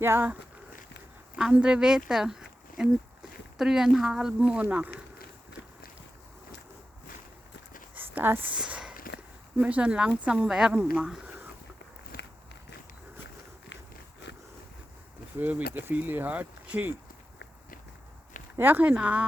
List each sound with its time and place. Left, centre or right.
0.0 s speech: right
1.5 s speech: centre
2.0 s a sound: centre
3.6 s speech: centre
7.9 s a sound: right
8.5 s a sound: centre
9.6 s speech: centre
15.4 s speech: right
18.6 s speech: right